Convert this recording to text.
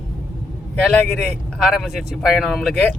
ஏலகிரி ஆரம்பிச்சிருச்சு பயணம் நம்மளுக்கு.